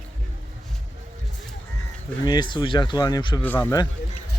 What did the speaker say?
W miejscu, gdzie aktualnie przebywamy.